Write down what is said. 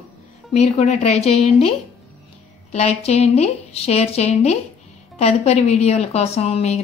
మీరు కూడా ట్రై చేయండి, లైక్ చేయండి, షేర్ చేయండి. తదుపరి వీడియోల కోసం మీ.